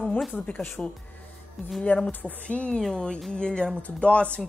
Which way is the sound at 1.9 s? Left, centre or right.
Left.